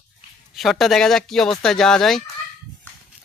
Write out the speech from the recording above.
শটটা দেখা যাক কি অবস্থায় যাওয়া যায়।